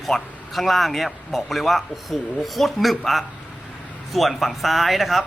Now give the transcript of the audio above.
Pot ข้างล่างเนี้ยบอกเลยว่า โอ้โห โคตรหนึบอะ ส่วนฝั่งซ้ายนะครับ